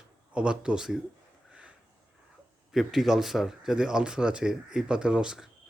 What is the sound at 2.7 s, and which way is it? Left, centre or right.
Speech, centre.